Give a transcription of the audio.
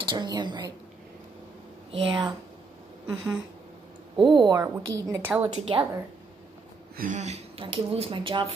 To turn you in, right? Yeah. Mm-hmm. Or we could eat Nutella together. I could lose my job.